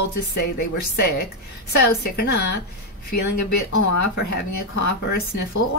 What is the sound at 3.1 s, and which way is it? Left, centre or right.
A woman's voice, left.